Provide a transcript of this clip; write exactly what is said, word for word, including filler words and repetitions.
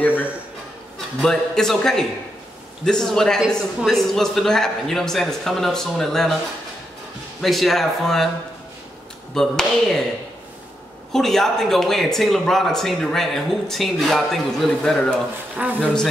Different, but it's okay. This is what happens. This, this is what's gonna happen. You know what I'm saying? It's coming up soon, Atlanta. Make sure you have fun. But man, who do y'all think will win? Team LeBron or Team Durant? And who team do y'all think was really better though? You know what I'm saying?